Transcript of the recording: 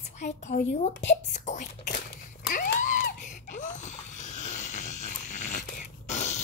That's why I call you a pipsqueak.